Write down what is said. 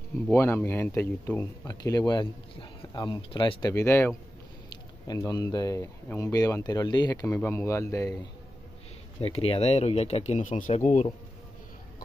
Buena mi gente de YouTube, aquí les voy a mostrar este video en donde en un video anterior dije que me iba a mudar de criadero, ya que aquí no son seguros.